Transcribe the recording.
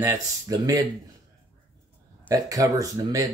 That's the mid, that covers the mid.